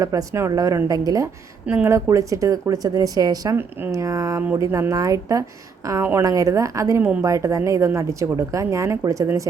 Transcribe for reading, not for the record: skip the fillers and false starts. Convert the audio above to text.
പ്രശ്നമുള്ളവരുണ്ടെങ്കിൽ നിങ്ങൾ കുളിച്ചതിന് ശേഷം മുടി നന്നായിട്ട് ഉണങ്ങരുത്, അതിന് മുമ്പായിട്ട് തന്നെ ഇതൊന്ന് അടിച്ചു കൊടുക്കുക. ഞാൻ കുളിച്ചതിന്.